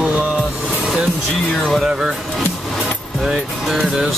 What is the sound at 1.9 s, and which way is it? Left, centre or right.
Speech, centre.